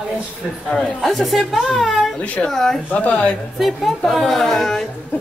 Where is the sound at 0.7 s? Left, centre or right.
Centre.